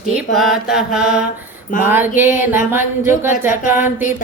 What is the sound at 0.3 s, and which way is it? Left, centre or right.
Mantra, centre.